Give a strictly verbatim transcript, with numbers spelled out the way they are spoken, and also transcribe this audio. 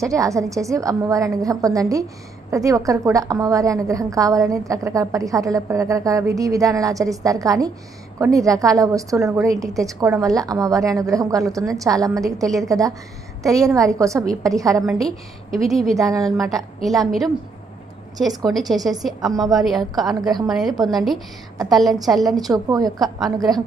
ఆచరించేసి అమ్మవారి అనుగ్రహం పొందండి. ప్రతి ఒక్కరు కూడా అమ్మవారి అనుగ్రహం కావాలని రకరకాల పరిహారాలు, రకరకాల విధి విధానాలు ఆచరిస్తారు. కానీ కొన్ని రకాల వస్తువులను కూడా ఇంటికి తెచ్చుకోవడం వల్ల అమ్మవారి అనుగ్రహం కలుగుతుందని చాలామందికి తెలియదు కదా. తెలియని వారి కోసం ఈ పరిహారం అండి, ఈ విధి విధానాలు అనమాట. ఇలా మీరు చేసుకోండి. చేసేసి అమ్మవారి యొక్క అనుగ్రహం అనేది పొందండి. తల్లని చల్లని చూపు యొక్క అనుగ్రహం.